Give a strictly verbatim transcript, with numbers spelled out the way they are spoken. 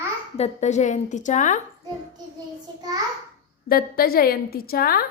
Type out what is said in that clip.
दत्त जयंतीच्या दत्त जयंतीच्या.